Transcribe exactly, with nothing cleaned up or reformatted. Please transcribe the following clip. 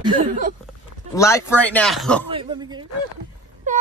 Life right now. Wait, let me get it.